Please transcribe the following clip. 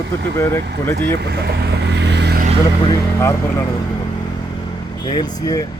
28 പേരെ കൊല ചെയ്യപ്പെട്ട മുതലപ്പൊഴി ഹാർബറിലാണ് നിൽക്കുന്നത്. KLCA.